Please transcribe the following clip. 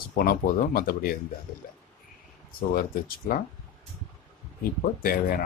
போனால் போதும், மற்றபடி எதுவும் தேவையில்லை. ஸோ வறுத்து வச்சுக்கலாம். இப்போ தேவையான